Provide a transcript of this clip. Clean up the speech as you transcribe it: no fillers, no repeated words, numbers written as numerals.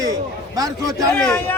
1240.